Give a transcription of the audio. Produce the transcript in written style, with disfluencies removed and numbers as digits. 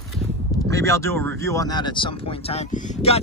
Maybe I'll do a review on that at some point in time. Got